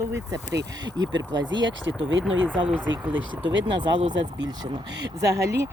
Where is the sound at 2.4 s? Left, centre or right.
Right.